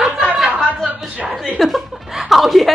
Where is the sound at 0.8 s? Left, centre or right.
Right.